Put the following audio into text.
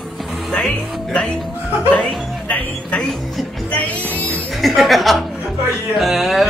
Đấy, đấy, đấy, đấy, đấy, đấy.